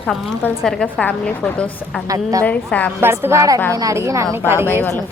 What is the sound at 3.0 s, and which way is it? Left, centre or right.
A woman's voice, right.